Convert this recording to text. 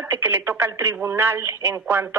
Que le toca al tribunal en cuanto